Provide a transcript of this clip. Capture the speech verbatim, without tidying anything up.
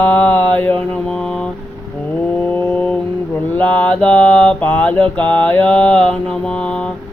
নমঃ। ওং প্রহ্লাদ পালকায় নমঃ।